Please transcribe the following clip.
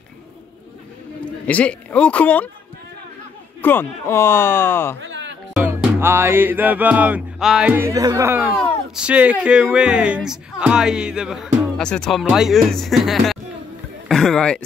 Is it? Oh, come on. Come on. Oh. I eat the bone. I eat the bone. Chicken wings. I eat the bone. That's a Tom Lighters. Right.